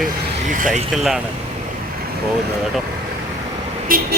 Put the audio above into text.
ഈ സൈക്കിളിലാണ് പോകുന്നത് കേട്ടോ.